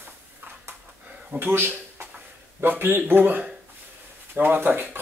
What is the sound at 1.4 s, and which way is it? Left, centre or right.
Speech, right.